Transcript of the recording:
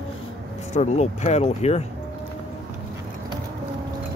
Start a little paddle here.